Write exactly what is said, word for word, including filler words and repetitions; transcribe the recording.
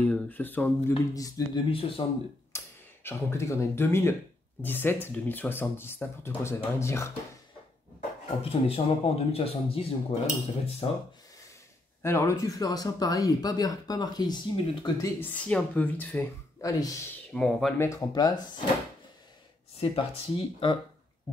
soixante, deux mille dix, deux mille soixante, je raconte que qu'on est deux mille dix-sept, deux mille soixante-dix, n'importe quoi, ça veut rien dire. En plus, on n'est sûrement pas en deux mille soixante-dix, donc voilà, donc ça va être ça. Alors, le tube fluorescent, pareil, il est pas bien, pas marqué ici, mais de l'autre côté, si un peu vite fait. Allez, bon, on va le mettre en place. C'est parti, un,